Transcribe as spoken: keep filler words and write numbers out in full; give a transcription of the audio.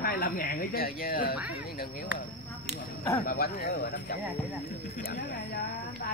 Hai mươi lăm ngàn ấy chứ. Giờ chứ đừng hiểu rồi. Bà quánh nữa rồi năm trăm.